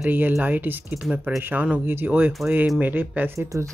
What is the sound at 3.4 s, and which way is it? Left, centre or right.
Speech, right.